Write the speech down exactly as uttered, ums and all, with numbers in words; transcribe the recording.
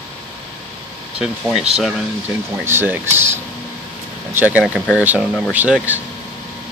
ten point seven, ten point six. And checking a comparison on number six.